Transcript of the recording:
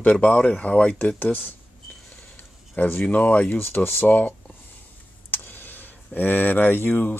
Bit about it, how I did this. As you know, I used the salt and I used